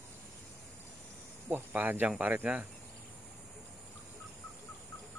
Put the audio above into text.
Wah, panjang paritnya.